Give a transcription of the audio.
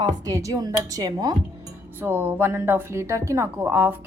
Half KG ఉండొచ్చేమో. So 1.5 లీటర్కి నాకు హాఫ్.